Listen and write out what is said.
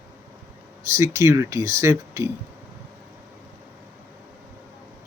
Security, safety.